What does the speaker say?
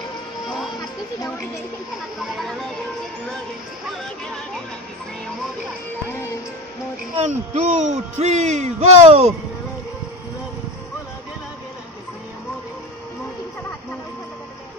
One, two, three, go!